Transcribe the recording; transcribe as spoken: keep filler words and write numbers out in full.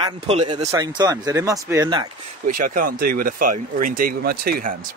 And pull it at the same time. So there must be a knack, which I can't do with a phone or indeed with my two hands.